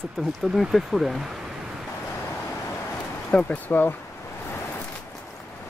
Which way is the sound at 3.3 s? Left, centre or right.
Left.